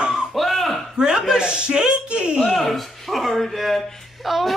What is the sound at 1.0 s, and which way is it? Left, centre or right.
A man's voice, centre.